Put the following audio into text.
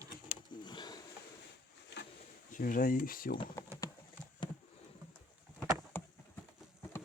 Чи вже і все.